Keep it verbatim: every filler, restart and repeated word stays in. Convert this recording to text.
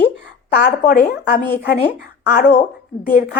তারপরে আমি এখানে আরও দেড়।